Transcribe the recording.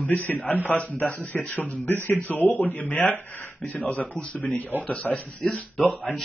Ein bisschen anpassen, das ist jetzt schon so ein bisschen zu hoch und ihr merkt, ein bisschen außer Puste bin ich auch, das heißt, es ist doch